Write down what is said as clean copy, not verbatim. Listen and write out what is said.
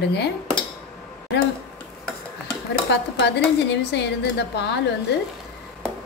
ஒரு 10-15 நிமிஷம் இருந்து இந்த பால் வந்து.